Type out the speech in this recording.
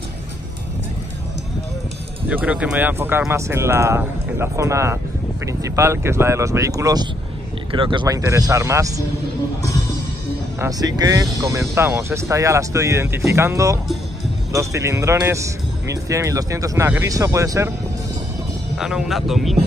Yo creo que me voy a enfocar más en la zona principal, que es la de los vehículos, y creo que os va a interesar más. Así que comenzamos. Esta ya la estoy identificando. Dos cilindrones, 1100, 1200, una Griso puede ser. Ah, no, una Domina.